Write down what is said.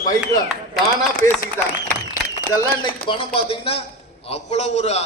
மைக்கில் தானா பேசிக்கிட்டாங்க. இதெல்லாம் இன்னைக்கு பணம் பார்த்தீங்கன்னா அவ்வளோ ஒரு.